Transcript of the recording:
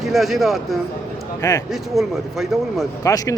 İlacı da attım. He. Hiç olmadı, fayda olmadı. Kaç gün?